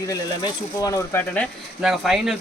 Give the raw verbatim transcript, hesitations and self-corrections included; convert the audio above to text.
எல்லாமே சூப்பரான ஒரு பேட்டர்னு. நாங்கள் ஃபைனல்.